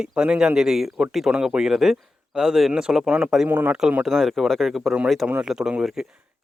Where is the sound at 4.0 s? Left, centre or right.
Centre.